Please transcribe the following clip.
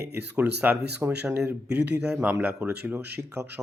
School service কমিশনের বিরোধিতায় মামলা করেছিল শিক্ষক।